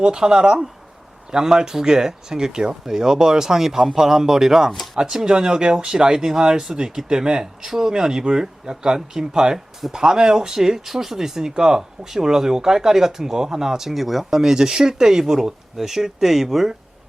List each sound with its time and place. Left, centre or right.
0.0 s speech: right; by 11.3 s centre
11.3 s speech: right; by 14.3 s centre
14.3 s speech: centre